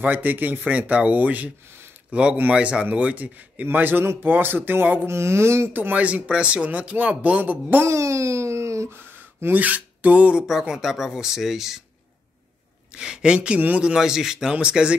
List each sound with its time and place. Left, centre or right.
0.0 s speech: right
2.0 s speech: centre
3.7 s speech: right
5.0 s speech: right
5.7 s speech: right
7.8 s a sound: right
9.5 s filing: right
10.4 s speech: centre
12.9 s speech: centre